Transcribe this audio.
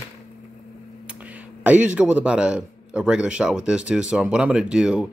I usually go with about a regular shot with this too. So what I'm going to do